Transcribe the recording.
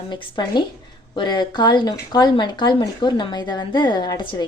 Mix பண்ணி ஒரு கால் மணிக்கூர் நம்ம இதை வந்து அடைச்சி.